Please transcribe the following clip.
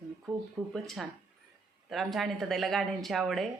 खूप खूपच छान. तर आमच्या अनिताताईला गाण्यांची आवड आहे.